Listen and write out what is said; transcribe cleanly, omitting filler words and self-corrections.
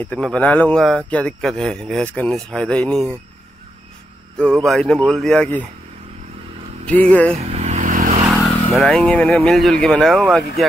तो मैं बना लूँगा, क्या दिक्कत है, बहस करने से फ़ायदा ही नहीं है। तो भाई ने बोल दिया कि ठीक है बनाएंगे। मैंने कहा मिलजुल के बनाओ, बाकी क्या।